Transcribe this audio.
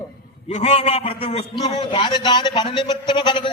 యెహోవా ప్రతి వస్తువు దాని దాని పని నిమిత్తము కలుగ.